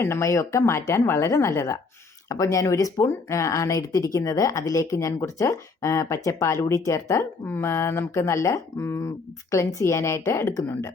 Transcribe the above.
എണ്ണമയവും ഒക്കെ മാറ്റാൻ വളരെ നല്ലതാണ്. അപ്പോൾ ഞാൻ ഒരു സ്പൂൺ ആണ് എടുത്തിരിക്കുന്നത്. അതിലേക്ക് ഞാൻ കുറച്ച് പച്ചപ്പാൽ കൂടി ചേർത്ത് നമുക്ക് നല്ല ക്ലെൻസ് ചെയ്യാനായിട്ട് എടുക്കുന്നുണ്ട്.